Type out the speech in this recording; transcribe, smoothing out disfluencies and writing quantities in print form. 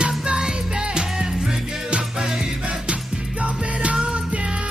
Baby, drink it up, baby. Gulp it on down.